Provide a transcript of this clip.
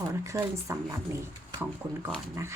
Oracle สำรับนี้ของคุณก่อนนะคะ